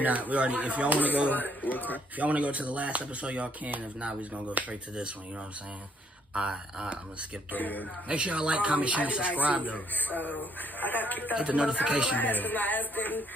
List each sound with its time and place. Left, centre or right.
0.0 s speech: right
1.3 s speech: left
2.1 s speech: right
6.3 s speech: centre
7.5 s speech: left
8.1 s speech: right
9.9 s speech: left
11.3 s speech: right
12.2 s speech: left